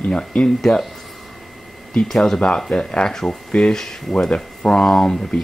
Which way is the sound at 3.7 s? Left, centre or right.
Centre.